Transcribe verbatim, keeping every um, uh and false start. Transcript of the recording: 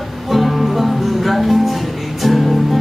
วันว่าเมื่อไรจะได้เจอ